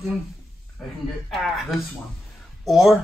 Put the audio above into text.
I can get this one. Or